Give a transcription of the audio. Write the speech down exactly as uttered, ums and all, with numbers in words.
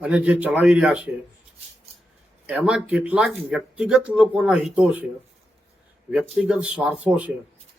અને જે ચલાવી રહ્યા છે, એમાં કેટલાક વ્યક્તિગત લોકોના હિતો છે, વ્યક્તિગત સ્વાર્થો છે.